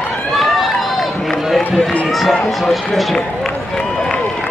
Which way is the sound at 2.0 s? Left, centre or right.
Centre.